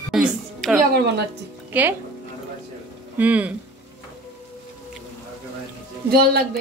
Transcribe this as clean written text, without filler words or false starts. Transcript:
কি আবার বানাচ্ছি? কে? জল লাগবে।